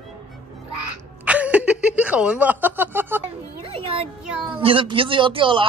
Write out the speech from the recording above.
好闻吧？鼻子要掉了。你的鼻子要掉了。